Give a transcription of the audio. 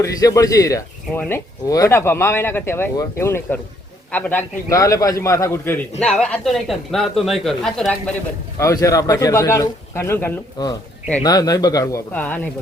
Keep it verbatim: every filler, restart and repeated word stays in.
રીસે બળશે હીરા. હો નહીં. ઓવે. ખોટા ભમાવે એના કરતા હવે ઓવે. એવું નહીં કરું. આપણે રાગ થઈ ગયો. કાલે પાછી માથાકૂટ કરી. ના, હવે આ તો નહીં કરવી. ના, તો નહીં કરવી. આ તો રાગ બરાબર. આવશે આપણા ઘેર છે એટલે. ખોટું બગાડવું ઘરનું ઘરનું. હા, ના, નહીં બગાડવું આપણે. હા, નહીં.